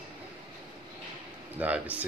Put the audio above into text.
لاعب.